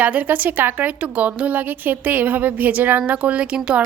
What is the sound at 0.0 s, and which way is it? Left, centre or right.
Speech, right.